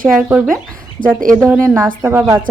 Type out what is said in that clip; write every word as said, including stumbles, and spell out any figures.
Share করবেন, যাতে এ ধরনের নাস্তা বা বাচ্চা।